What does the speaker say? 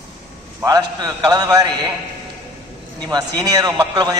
ಬಹಳಷ್ಟು ಕಳೆದ ಬಾರಿ ನಿಮ್ಮ ಸೀನಿಯರು ಮಕ್ಕಳು ಬಂದಿದ್ದಾರೆ.